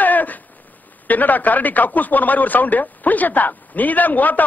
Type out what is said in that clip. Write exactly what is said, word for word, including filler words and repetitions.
என்னடா கரடி கக்கூஸ் போன மாதிரி ஒரு சவுண்ட்? புலி சத்தம். நீ தான் கோத்தா.